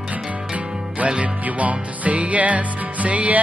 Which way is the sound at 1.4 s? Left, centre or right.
Right.